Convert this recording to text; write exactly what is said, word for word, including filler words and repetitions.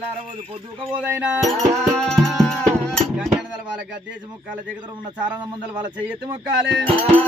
పొద్దుకపోదైనా గంగనదల వాళ్ళ గద్దేసి మొక్కాలి, దిగుతూ ఉన్న చారణ మందలు వాళ్ళ చెయ్యెత్తి మొక్కాలి.